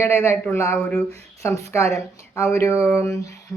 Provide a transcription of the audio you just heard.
ായിട്ടുള്ള ആ ഒരു സംസ്കാരം, ആ ഒരു.